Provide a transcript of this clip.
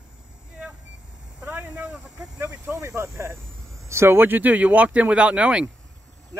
Yeah, but I didn't know there was a creek. Nobody told me about that. So what'd you do? You walked in without knowing?